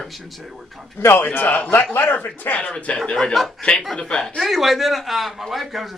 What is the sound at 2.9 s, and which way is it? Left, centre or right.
Speech, left.